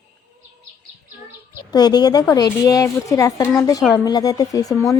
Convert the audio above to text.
তো এদিকে দেখো রেডি হয়ে পড়ছি রাস্তার মধ্যে, সবাই মিলে যাইতেছি।